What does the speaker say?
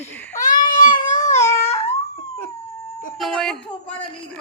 હોય. ઉઠવું પડે ને ઈ જ.